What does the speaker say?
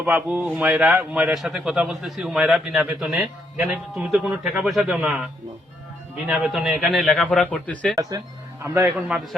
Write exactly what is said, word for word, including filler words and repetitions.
বাবু হুমায়রা, হুমায়রার সাথে কথা বলতেছি। হুমায়রা বিনা বেতনে এখানে, তুমি তো কোনো টাকা পয়সা দেও না, বিনা বেতনে এখানে লেখাপড়া করতেছে। আছে আমরা এখন মাদ্রাসা।